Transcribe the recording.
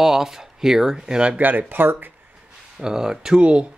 Off here, and I've got a Park tool.